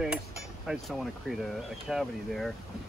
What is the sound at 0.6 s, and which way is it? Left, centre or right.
Speech, centre.